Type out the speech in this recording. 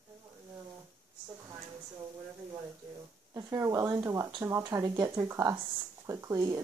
I don't know. Still crying, so whatever you want to do. If you're willing to watch him, I'll try to get through class quickly.